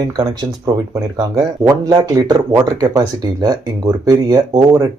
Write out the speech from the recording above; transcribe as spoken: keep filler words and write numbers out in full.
Connections provide பண்ணிருக்காங்க. One lakh litre water கெப்பாசிட்டியில இங்க ஒரு பெரிய ஓவர்.